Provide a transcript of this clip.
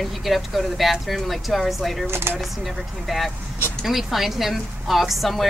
And he'd get up to go to the bathroom, and like 2 hours later, we'd notice he never came back. And we'd find him off somewhere.